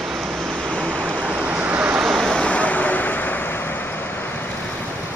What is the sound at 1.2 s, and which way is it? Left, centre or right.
Waves, right.